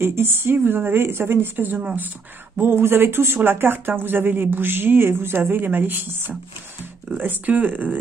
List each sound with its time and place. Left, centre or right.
0.0 s speech: right
7.2 s speech: right